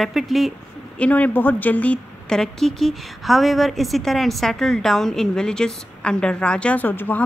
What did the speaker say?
Rapidly, इन्होंने बहुत जल्दी तरक्की की। हाउएवर, इसी तरह, and settled down in villages under rajas, और वहाँ।